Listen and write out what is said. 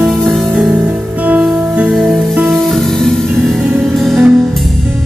(no speech)